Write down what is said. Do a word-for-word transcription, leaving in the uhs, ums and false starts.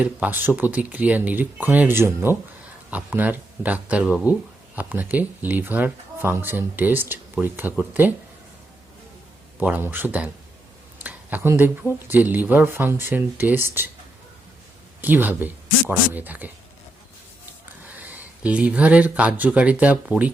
পার্শ্ব প্রতিক্রিয়া নিরীক্ষণের জন্য আপনার ডাক্তারবাবু আপনাকে liver function test পরীক্ষা করতে পরামর্শ দেন। এখন দেখব যে liver function test কিভাবে করা হয়ে থাকে। লিভারের কার্যকারিতা।